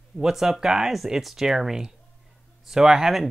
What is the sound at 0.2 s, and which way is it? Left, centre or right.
Speech, centre.